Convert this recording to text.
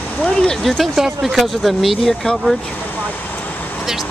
Do you think that's because of the media coverage? Well, there's